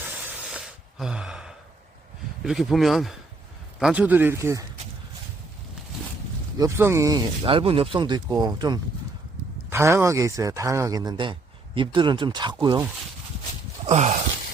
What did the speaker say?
이렇게 보면 난초들이 이렇게 엽성이 얇은 엽성도 있고 좀 다양하게 있어요. 다양하게 있는데 잎들은 좀 작고요.